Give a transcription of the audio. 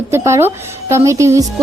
করতে পারো, tomato use.